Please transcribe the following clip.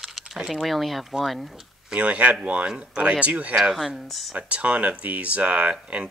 I think we only have one. We only had one, but I do have tons. A ton of these.